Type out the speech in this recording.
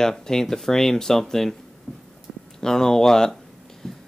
Paint the frame something. I don't know what.